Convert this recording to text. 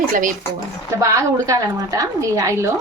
ఇట్లా వేపుకోవాలి. ఇట్లా బాగా ఉడకాలన్నమాట ఈ ఆయిల్లో.